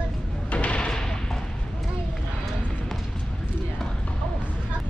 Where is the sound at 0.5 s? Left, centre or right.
Left; by 1.4 s centre.